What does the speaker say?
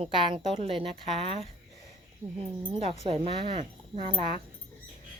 กลางต้นเลยนะคะ ดอกสวยมาก น่ารัก